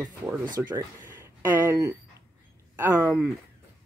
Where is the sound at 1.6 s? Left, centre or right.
Right.